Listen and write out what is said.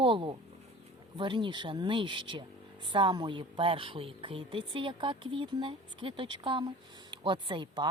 Верніше, нижче самої першої китиці, яка квітне з квіточками, оцей.